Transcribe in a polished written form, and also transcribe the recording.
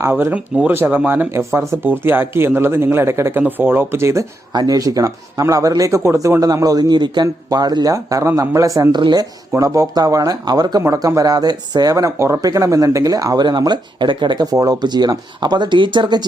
അവരും 100% FRS പൂർത്തിയാക്കി എന്നുള്ളത് നിങ്ങൾ ഇടയ്ക്കിടയ്ക്കൊന്ന് ഫോളോ അപ്പ് ചെയ്ത് അന്വേഷിക്കണം. നമ്മൾ അവരിലേക്ക് കൊടുത്തുകൊണ്ട് നമ്മൾ ഒതുങ്ങിയിരിക്കാൻ പാടില്ല. കാരണം നമ്മളെ സെൻറ്ററിലെ ഗുണഭോക്താവാണ്. അവർക്ക് മുടക്കം വരാതെ സേവനം ഉറപ്പിക്കണമെന്നുണ്ടെങ്കിൽ അവരെ നമ്മൾ ഇടയ്ക്കിടയ്ക്ക് ഫോളോ അപ്പ് ചെയ്യണം. അപ്പോൾ അത് ടീച്ചർക്ക്.